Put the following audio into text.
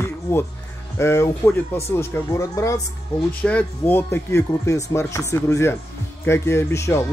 И вот, уходит посылочка в город Братск, получает вот такие крутые смарт-часы, друзья, как я и обещал.